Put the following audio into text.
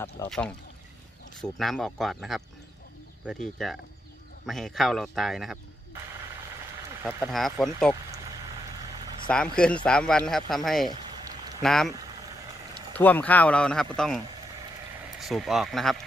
เราต้อง สูบน้ำออกก่อนนะครับ เพื่อที่จะ ไม่ให้ข้าวเราตายนะครับ ครับปัญหาฝนตก 3 คืน 3 วันนะครับทำให้ น้ำ ท่วมข้าวเรานะครับ ก็ต้อง สูบออกนะครับ